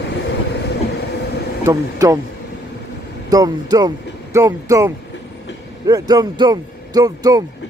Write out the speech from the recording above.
Dum dum. Dum dum. Dum dum. Yeah, dum dum. Dum dum.